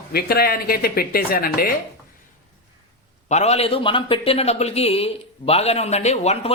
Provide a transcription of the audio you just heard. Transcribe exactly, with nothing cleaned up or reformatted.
విక్రయానికైతే పెట్టేశానండి. పర్వాలేదు, మనం పెట్టిన డబ్బులకి బాగానే ఉందండి. వన్.